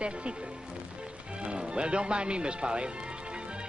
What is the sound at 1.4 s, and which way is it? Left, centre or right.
Speech, right.